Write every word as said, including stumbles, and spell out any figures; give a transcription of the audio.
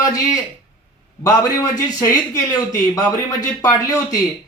जी बाबरी मस्जिद शहीद केली होती, बाबरी मस्जिद पाडली होती.